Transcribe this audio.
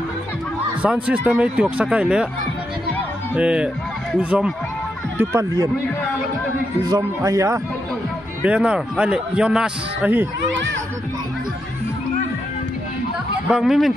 Sound system ei tuaksak ahileh, U Zom, Tupa Lian, U Zom ahi a. Banner ahileh Jonas ahi. Bang mi min